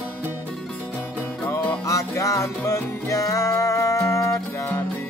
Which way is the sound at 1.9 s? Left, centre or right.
Left.